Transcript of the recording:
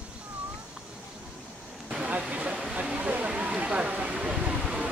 Aquí está la principal.